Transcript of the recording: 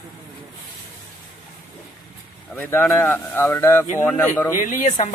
അപ്പൊ ഇതാണ് അവരുടെ ഫോൺ നമ്പറും. എളിയ.